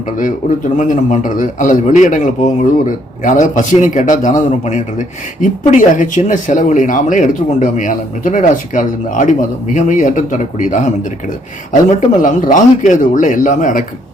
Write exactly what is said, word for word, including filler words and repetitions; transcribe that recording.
பண்ணுறது, ஒரு திருமஞ்சனம் பண்ணுறது, அல்லது வெளியிடங்களில் போகும்போது ஒரு யாராவது பசின்னு கேட்டால் தான தர்மம் பண்ணிடுறது, இப்படியாக சின்ன செலவுகளை நாமளே எடுத்துக்கொண்டோமையால் மிதுன ராசிக்காரர்கள் இந்த ஆடி மாதம் மிக மிக ஏற்றம் தரக்கூடியதாக அமைந்திருக்கிறது. அது மட்டும் இல்லாமல் ராகு கேது உள்ள எல்லாமே அடக்கும்.